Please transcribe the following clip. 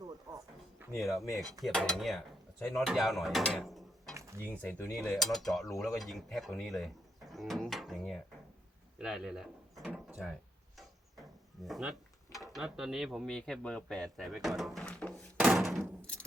ดออก นี่แหละเมฆเทียบอย่างเงี้ยใช้น็อตยาวหน่อยอย่างเงี้ยยิงใส่ตัวนี้เลยเอาน็อตเจาะรูแล้วก็ยิงแท็กตัวนี้เลย อืม อย่างเงี้ย ได้เลยแหละ ใช่ น็อตตัวนี้ผมมีแค่เบอร์8ใส่ไปก่อน